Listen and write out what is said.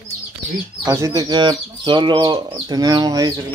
Así de que solo tenemos ahí.